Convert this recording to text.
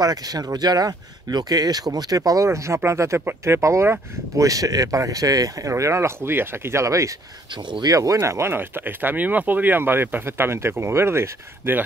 Para que se enrollara lo que es, como es trepadora, es una planta trepadora, pues para que se enrollaran las judías. Aquí ya la veis, son judías buenas. Bueno, estas mismas podrían valer perfectamente como verdes, de las